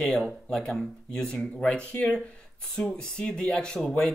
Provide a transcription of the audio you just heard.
Like I'm using right here to see the actual weight.